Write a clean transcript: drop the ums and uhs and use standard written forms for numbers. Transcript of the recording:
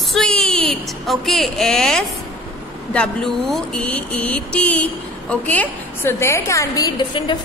Sweet. Okay, S-W-E-E-T. Okay, so there can be different different.